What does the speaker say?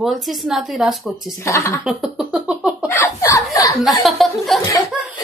বলছিস না তুই রাস করছিস না।